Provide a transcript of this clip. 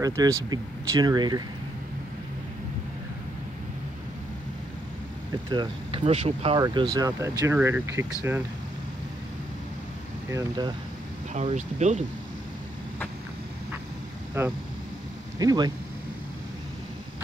Right there's a big generator. If the commercial power goes out, that generator kicks in and powers the building. Anyway.